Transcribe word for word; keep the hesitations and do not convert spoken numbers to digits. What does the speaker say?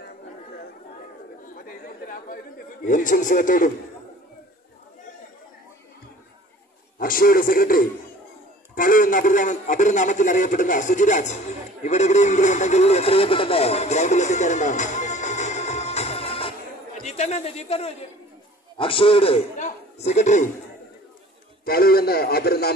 M C തോടും അക്ഷയുടെ secretary പളു എന്ന അപരനാമ അപരനാമത്തിൽ അറിയപ്പെടുന്ന സുജിരാജ് ഇവിടെ എവിടെയെങ്കിലും ഉണ്ടെങ്കിൽ എത്രയും പെട്ടെന്ന് ഗ്രൗണ്ടിൽ എത്തിച്ചേരേണ്ടതാണ്. അക്ഷയുടെ സെക്രട്ടറി പളു എന്ന അപരനാമ.